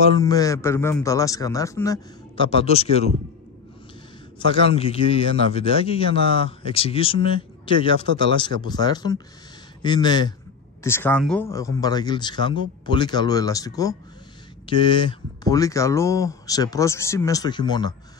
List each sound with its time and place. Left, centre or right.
0.2 s speech: centre
4.4 s a man's voice: centre